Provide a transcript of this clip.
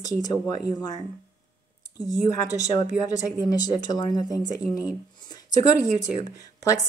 Key to what you learn. You have to show up. You have to take the initiative to learn the things that you need. So go to YouTube, Plexxi